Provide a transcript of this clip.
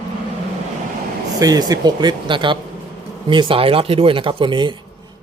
46 ลิตรนะครับ มีสายรัดให้ด้วยนะครับตัวนี้